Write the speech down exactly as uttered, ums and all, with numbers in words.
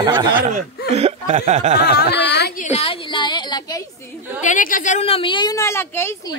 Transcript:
La Angie, la Angie, la, la Casey. Tiene que ser una mía y una de la Casey.